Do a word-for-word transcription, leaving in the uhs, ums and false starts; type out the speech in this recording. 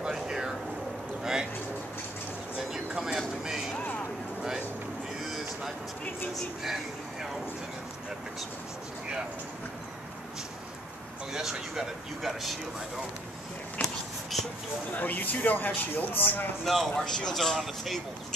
Everybody here, right? Then you come after me, right? You do this, and I do this, and you know, and then Epic swing. Yeah. Oh, that's right. You got a you got a shield. I don't. Oh, you two don't have shields? No, our shields are on the table.